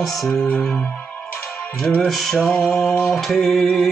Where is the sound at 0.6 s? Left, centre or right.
Centre.